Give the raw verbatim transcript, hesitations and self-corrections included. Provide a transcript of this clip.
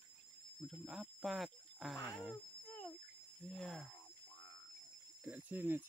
Udah empat. Ah. Iya. Ke sini.